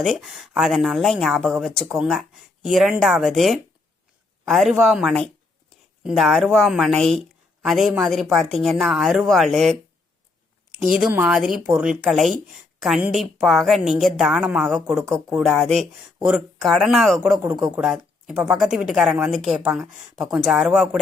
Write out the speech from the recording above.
அதை நல்லா ஞாபகம் வச்சுக்கோங்க. இரண்டாவது அருவாமனை. இந்த அருவாமனை, அதே மாதிரி பார்த்தீங்கன்னா அருவாள், இது மாதிரி பொருட்களை கண்டிப்பாக நீங்கள் தானமாக கொடுக்கக்கூடாது. ஒரு கடனாக கூட கொடுக்கக்கூடாது. இப்போ பக்கத்து வீட்டுக்காரங்க வந்து கேட்பாங்க, இப்போ கொஞ்சம் அருவா கூட.